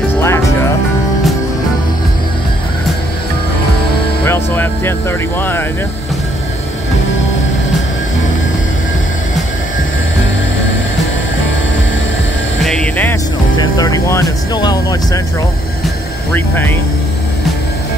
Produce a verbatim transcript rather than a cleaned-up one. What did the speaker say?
Lasha. We also have ten thirty-one. Canadian National, ten thirty-one. It's still Illinois Central repaint.